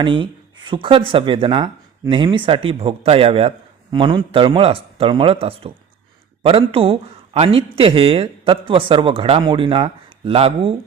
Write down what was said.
आणि सुखद संवेदना नेहमीसाठी भोगता याव्यात म्हणून तळमळत असतो. परंतु अनित्य हे तत्व सर्व घडामोडींना लागू.